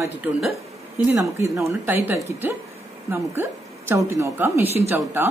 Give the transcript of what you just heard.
മാറ്റിയിട്ടുണ്ട്. ഇനി നമുക്ക് ഇതിനെ ഒന്ന് ടൈറ്റ് ആക്കിയിട്ട് നമുക്ക് ചവിട്ടി നോക്കാം. മെഷീൻ ചവിട്ടാം.